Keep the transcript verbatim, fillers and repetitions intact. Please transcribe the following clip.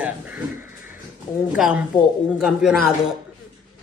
Un campo, un campionato.